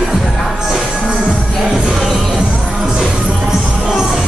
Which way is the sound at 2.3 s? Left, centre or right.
Centre.